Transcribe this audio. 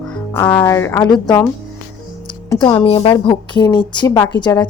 আর আলুর দম। তো আমি এবার ভোগ খেয়ে নিচ্ছি। বাকি যারা